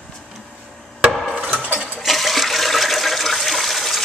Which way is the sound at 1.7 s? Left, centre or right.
Right.